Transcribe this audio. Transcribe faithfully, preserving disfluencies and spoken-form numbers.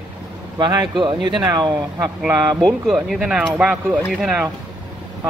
Và hai cựa như thế nào, hoặc là bốn cựa như thế nào, ba cựa như thế nào.